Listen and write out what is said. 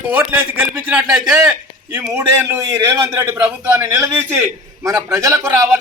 ఓట్లేసి గెలిపించినట్లయితే ఈ 3 ఏళ్ళు ఈ రేవంత్ రెడ్డి ప్రభుత్వాన్ని నిలదీసి మన ప్రజలకు రావాల్సిన.